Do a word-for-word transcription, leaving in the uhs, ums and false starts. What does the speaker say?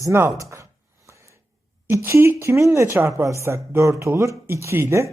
Aldık. ikiyi kiminle çarparsak dört olur? iki ile.